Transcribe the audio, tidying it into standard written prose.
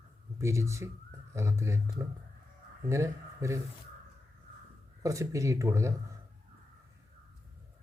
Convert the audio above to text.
പിരിച്ച് അകത്ത് കയറ്റണം. ഇങ്ങനെ ഒരു കുറച്ച് പിരിയിട്ട് കൊടുക്കുക.